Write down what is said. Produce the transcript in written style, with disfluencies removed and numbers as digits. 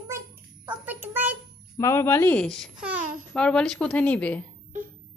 বাবার বালিশ? হ্যাঁ। বাবার বালিশ কোথায় নিবে?